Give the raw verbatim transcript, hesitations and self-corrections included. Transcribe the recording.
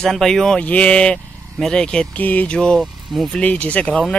किसान भाइयों, ये मेरे खेत की जो मूंगफली जिसे ग्राउंडनट।